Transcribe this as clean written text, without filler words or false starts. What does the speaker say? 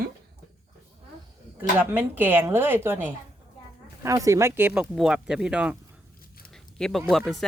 เกือบแม่นแกงเลยตัวนี้ เฮาสิมาเก็บบักบวบจ้ะพี่น้อง เก็บบักบวบไปใส่